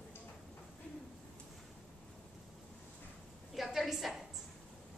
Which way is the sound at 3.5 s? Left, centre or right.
Centre.